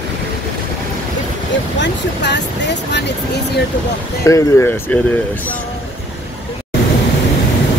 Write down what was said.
If once you pass this one, it's easier to walk there. It is, it is. So,